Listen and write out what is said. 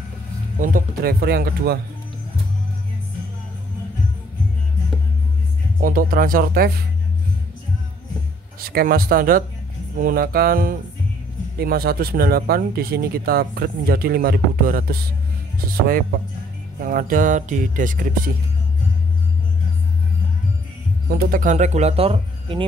Untuk driver yang kedua, untuk transistor TEF skema standar menggunakan 5198, di sini kita upgrade menjadi 5200 sesuai yang ada di deskripsi. Untuk tegangan regulator ini